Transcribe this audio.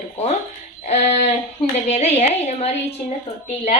இருக்கும். இந்த விதையை இந்த மாதிரி சின்ன தொட்டியில்.